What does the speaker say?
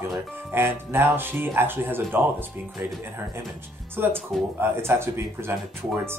And now she actually has a doll that's being created in her image. So that's cool. It's actually being presented towards